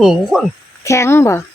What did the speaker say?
หูคน แข็งบ่